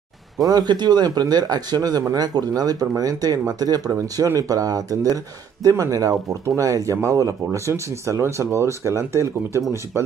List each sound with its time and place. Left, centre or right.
0.4 s speech: right